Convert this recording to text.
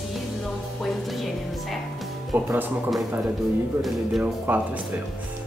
Ou coisas do gênero, certo? O próximo comentário é do Igor, ele deu 4 estrelas.